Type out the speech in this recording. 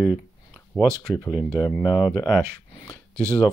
Was crippling them. Now the ash. This is of